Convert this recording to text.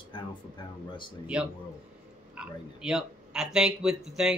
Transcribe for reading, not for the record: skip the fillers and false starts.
Pound for pound wrestler in the world right now. Yep. I think with the things.